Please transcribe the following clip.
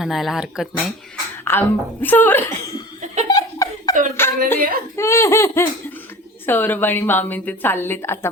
म्हणायला हरकत नाही. सौरभ आणि मामी ते चाललेत आता.